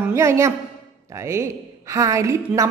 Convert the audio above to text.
Nhá anh em. Đấy, 2 lít 5.